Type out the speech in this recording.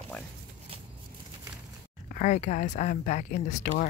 One. All right, guys, I'm back in the store.